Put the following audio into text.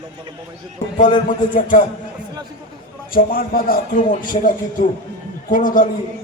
ফুটবলের মধ্যে যে একটা জমাট বাঁধা আক্রমণ, সেটা কিন্তু কোনো দলই।